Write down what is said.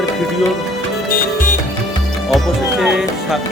Video অবশেষে।